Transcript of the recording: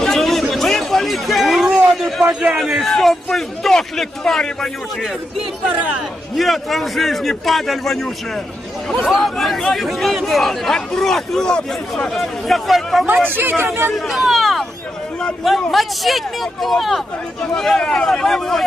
Уроды поганые, чтоб вы сдохли, твари вонючие! Бить пора! Нет вам жизни, падаль вонючая! Отброс общества! Какой помойки! Мочите ментов! Мочить ментов!